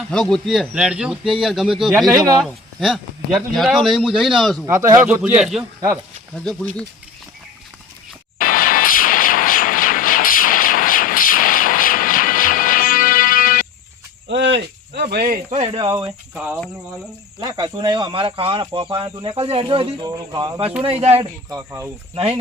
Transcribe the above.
Hello ગોતીએ. લેડજો. ગોતીએ યાર, ગમે તો ભાઈ ઘેર નહીં ના? તમારો. હે? ઘેર તો ઘેર તો નહીં, હું જઈને આવ્યો છું. હા તો હેડ ગોતીએ. લેડજો. હેડ. હેડજો ફૂલજી. ઓય એ ભાઈ, તો હેડો આવો એ. ખાવાનું હાલો. લા કશું નહીં, અમારે ખાવાના ફોફા, તું નીકળ જા, હેડજો હજી. થોડું ખાવાનું. કશું નહીં, જા હેડ. ખાવું. નહીં.